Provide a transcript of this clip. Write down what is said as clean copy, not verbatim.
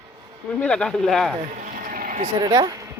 তুমি মেলা টানলা। কিসের এটা?